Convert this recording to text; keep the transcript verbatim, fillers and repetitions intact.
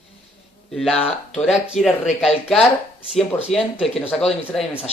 La Torá quiere recalcar cien por ciento que el que nos sacó de Mitzrayim es Hashem.